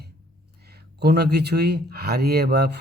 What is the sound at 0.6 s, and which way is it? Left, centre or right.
Speech, right.